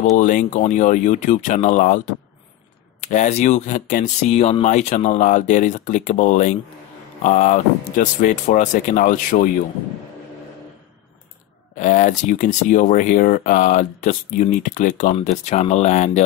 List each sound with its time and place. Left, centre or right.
0.2 s speech: left
11.7 s speech: left